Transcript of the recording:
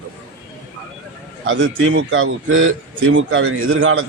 அது திமுகவுக்கு, திமுகவின் எதிர்கால.